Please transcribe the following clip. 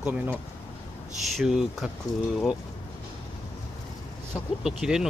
個目の収穫をサクッと切れるの。